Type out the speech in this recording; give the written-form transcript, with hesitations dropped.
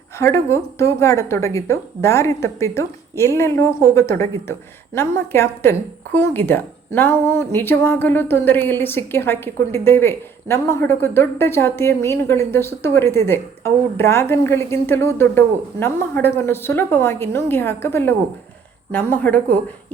ಹಡಗು ತೂಗಾಡತೊಡಗಿತು, ದಾರಿ ತಪ್ಪಿತು, ಎಲ್ಲೆಲ್ಲೋ ಹೋಗತೊಡಗಿತು. ನಮ್ಮ ಕ್ಯಾಪ್ಟನ್ ಕೂಗಿದ, ನಾವು ನಿಜವಾಗಲೂ ತೊಂದರೆಯಲ್ಲಿ ಸಿಕ್ಕಿ ಹಾಕಿಕೊಂಡಿದ್ದೇವೆ. ನಮ್ಮ ಹಡಗು ದೊಡ್ಡ ಜಾತಿಯ ಮೀನುಗಳಿಂದ ಸುತ್ತುವರೆದಿದೆ. ಅವು ಡ್ರ್ಯಾಗನ್ಗಳಿಗಿಂತಲೂ ದೊಡ್ಡವು. ನಮ್ಮ ಹಡಗನ್ನು ಸುಲಭವಾಗಿ ನುಂಗಿ ಹಾಕಬಲ್ಲವು. ನಮ್ಮ ಹಡಗು.